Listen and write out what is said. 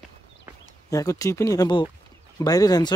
यहाँको टी पनि अब बाहिरै जान्छ।